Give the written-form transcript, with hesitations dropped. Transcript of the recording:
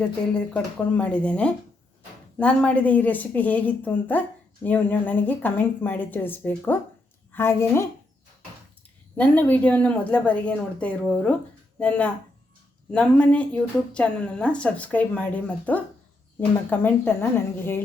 ಜೊತೆಯಲ್ಲಿ ಕಡ್ಕೊಂಡು ಮಾಡಿದ್ದೇನೆ. ನಾನು ಮಾಡಿದ ಈ ರೆಸಿಪಿ ಹೇಗಿತ್ತು ಅಂತ ನೀವು ನನಗೆ ಕಮೆಂಟ್ ಮಾಡಿ ತಿಳಿಸ್ಬೇಕು. ಹಾಗೆಯೇ ನನ್ನ ವಿಡಿಯೋವನ್ನು ಮೊದಲ ಬಾರಿಗೆ ನೋಡ್ತಾ ಇರುವವರು ನನ್ನ ನಮ್ಮನೆ ಯೂಟ್ಯೂಬ್ ಚಾನಲನ್ನು ಸಬ್ಸ್ಕ್ರೈಬ್ ಮಾಡಿ ಮತ್ತು ನಿಮ್ಮ ಕಮೆಂಟನ್ನು ನನಗೆ ಹೇಳಿ.